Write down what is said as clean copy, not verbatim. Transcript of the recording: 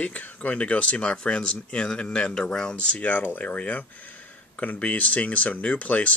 Going to go see my friends in and around Seattle area. Going to be seeing some new places.